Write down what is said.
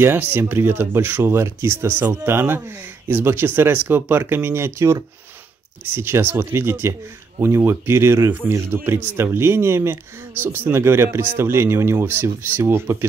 Всем привет от большого артиста Салтана из Бахчисарайского парка миниатюр. Сейчас вот видите, у него перерыв между представлениями. Собственно говоря, представление у него всего по